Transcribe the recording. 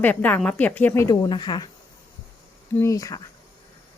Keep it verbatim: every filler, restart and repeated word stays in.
แบบด่างมาเปรียบเทียบให้ดูนะคะ นี่ค่ะ